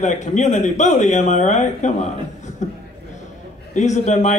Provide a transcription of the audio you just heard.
That community booty, am I right? Come on. These have been my